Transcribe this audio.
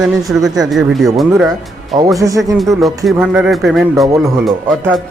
জানিয়ে শুরু করছি আজকের ভিডিও। বন্ধুরা, অবশেষে কিন্তু লক্ষ্মীর ভাণ্ডারের পেমেন্ট ডবল হলো, অর্থাৎ